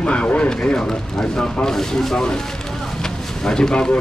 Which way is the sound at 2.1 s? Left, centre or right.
Left.